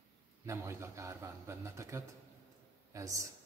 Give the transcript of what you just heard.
Nem hagylak árván benneteket. Ez